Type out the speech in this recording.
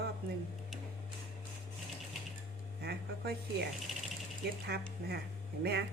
รอบหนึ่ง นะค่อยๆเขี่ย เย็บทับนะคะเห็นไหมคะ